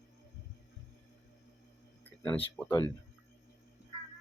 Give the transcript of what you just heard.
Kahit na rin si Putol.